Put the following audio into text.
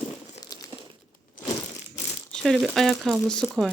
Şöyle bir ayak havlusu koymuşlar.